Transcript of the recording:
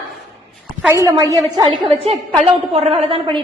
கையில மைய வச்சு அழிக்க வச்சு கள்ள ஓட்டு போடுற வேலை தானே பண்ணிட்டு.